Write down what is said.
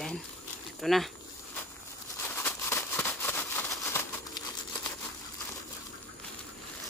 Ayan. Ito na.